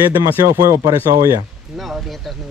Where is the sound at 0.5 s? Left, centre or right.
Right.